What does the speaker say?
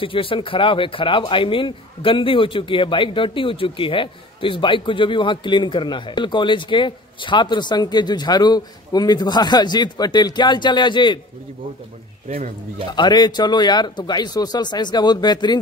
Situation खराब है, खराब I mean गंदी हो चुकी है, बाइक डर्टी हो चुकी है, तो इस बाइक को जो भी वहाँ क्लीन करना है। कॉलेज के छात्र संघ के जुझारू उम्मीदवार अजीत पटेल, क्या हाल चाल है अजीत? बहुत प्रेम है। अरे चलो यार, तो guys social science का बहुत बेहतरीन।